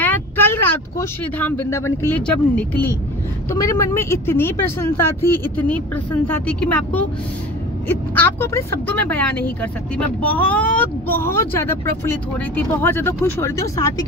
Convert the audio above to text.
मैं कल रात को श्रीधाम वृंदावन के लिए जब निकली तो मेरे मन में इतनी प्रशंसा थी, इतनी प्रशंसा थी कि मैं आपको अपने शब्दों में बयान नहीं कर सकती। मैं बहुत बहुत ज्यादा प्रफुल्लित हो रही थी, बहुत ज्यादा खुश हो रही थी और साथ ही।